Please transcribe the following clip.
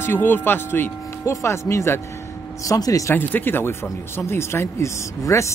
You hold fast to it. Hold fast means that something is trying to take it away from you. Something is wrestling.